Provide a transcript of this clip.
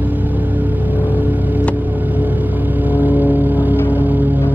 (no speech)